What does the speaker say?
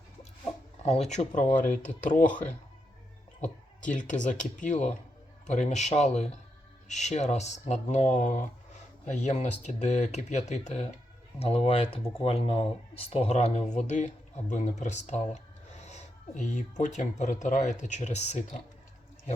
Аличу проварюєте трохи, от тільки закипіло, перемішали ще раз на дно ємності, де кип'ятите, наливаєте буквально 100 грамів води, аби не пристало. І потім перетираєте через сито. Я